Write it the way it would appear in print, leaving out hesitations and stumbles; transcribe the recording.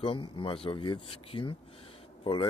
Mazowieckim.